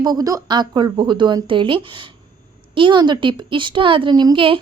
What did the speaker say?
ಬಹುದು, ಹಾಕ್ಕೊಳ್ಬಹುದು ಅಂತೇಳಿ. ಈ ಒಂದು ಟಿಪ್ ಇಷ್ಟ ಆದರೆ ನಿಮಗೆ.